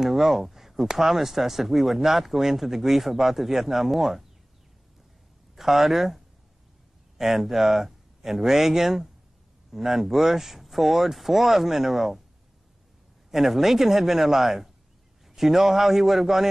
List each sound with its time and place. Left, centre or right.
0.0 s speech: centre
5.6 s speech: centre
13.3 s speech: centre